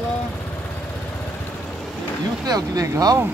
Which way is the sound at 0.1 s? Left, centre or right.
Left.